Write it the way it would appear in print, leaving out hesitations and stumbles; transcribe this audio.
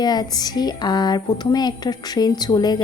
আছি। আর প্রথমে একটা ট্রেন চলে।